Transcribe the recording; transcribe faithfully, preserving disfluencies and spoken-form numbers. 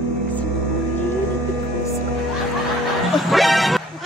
Sa Marlene.